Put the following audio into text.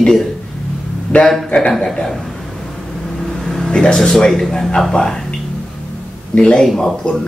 Dan kadang-kadang tidak sesuai dengan apa nilai maupun